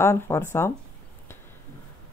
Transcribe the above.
الفرصة.